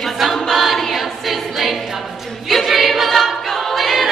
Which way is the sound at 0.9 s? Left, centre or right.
Centre.